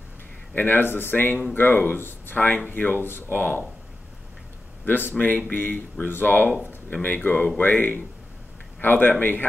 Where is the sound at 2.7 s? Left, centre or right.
Left.